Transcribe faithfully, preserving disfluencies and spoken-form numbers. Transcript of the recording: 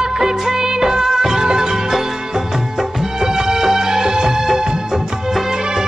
छैन।